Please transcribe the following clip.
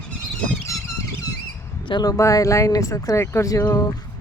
ચલો by, લાઈકને subscribe કરજો.